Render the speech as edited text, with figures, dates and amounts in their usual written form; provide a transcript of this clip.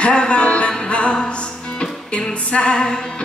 Have I been lost inside?